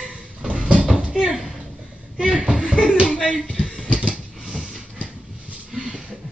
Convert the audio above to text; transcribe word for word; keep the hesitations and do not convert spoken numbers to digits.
Here. Here. The mic.